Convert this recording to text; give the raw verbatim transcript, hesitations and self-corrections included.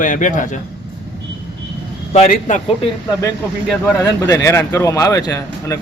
અહીંયા બેઠા છે. તો આ રીતના ખોટી રીતના બેંક ઓફ ઇન્ડિયા દ્વારા છે ને બધાને હેરાન કરવામાં આવે છે અને.